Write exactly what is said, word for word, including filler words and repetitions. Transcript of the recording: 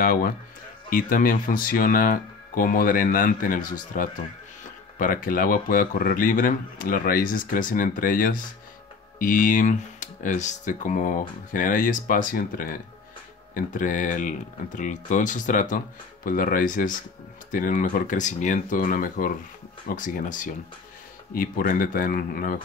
Agua y también funciona como drenante en el sustrato para que el agua pueda correr libre. Las raíces crecen entre ellas y este, como genera ahí espacio entre, entre, el, entre el, todo el sustrato, pues las raíces tienen un mejor crecimiento, una mejor oxigenación y por ende también una mejor